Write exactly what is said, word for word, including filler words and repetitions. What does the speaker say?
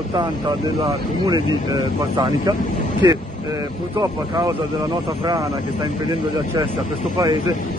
ottanta della comune di eh, Parzanica, che eh, purtroppo a causa della nota frana che sta impedendo gli accessi a questo paese.